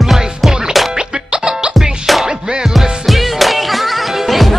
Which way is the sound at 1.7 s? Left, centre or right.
Centre.